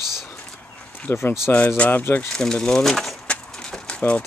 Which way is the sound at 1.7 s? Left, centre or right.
Left.